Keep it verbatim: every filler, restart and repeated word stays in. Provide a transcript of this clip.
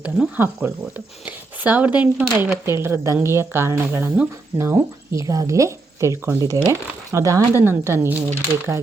ಹಾಕ್ಕೊಳ್ಬೋದು. ಸಾವಿರದ ಎಂಟುನೂರ ಐವತ್ತೇಳರ ದಂಗೆಯ ಕಾರಣಗಳನ್ನು ನಾವು ಈಗಾಗಲೇ ತಿಳ್ಕೊಂಡಿದ್ದೇವೆ. ಅದಾದ ನಂತರ ನೀವು ಓದಬೇಕಾಗಿ.